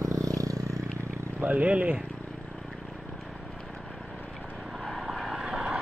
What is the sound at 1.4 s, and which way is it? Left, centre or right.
Speech, right.